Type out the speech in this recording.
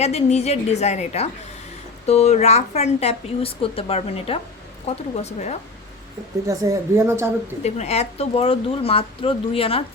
ভাইয়াদের নিজের ডিজাইন এটা, তো rough and tap use করতে পারবেন। এটা কতটুকু আছে ভাইয়া? এটা আছে 2 আনা 4 রত্তি। দেখুন এত বড় দুল মাত্র 2 আনা।